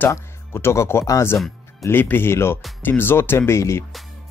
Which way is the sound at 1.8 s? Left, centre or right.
Left.